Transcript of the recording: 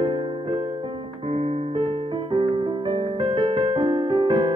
(no speech)